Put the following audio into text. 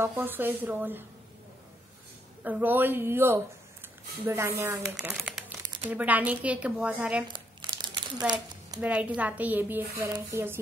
Choco Swiss roll, roll यो Britannia के। Britannia के बहुत सारे वैरायटीज आते हैं, ये भी एक वैरायटी है।